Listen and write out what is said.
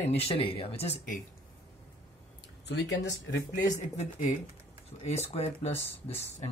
Initial area, which is A. So we can just replace it with A. So A square plus this.